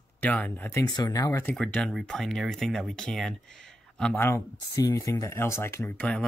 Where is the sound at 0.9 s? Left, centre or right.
Left.